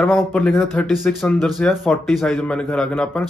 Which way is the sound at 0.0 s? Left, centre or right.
Centre.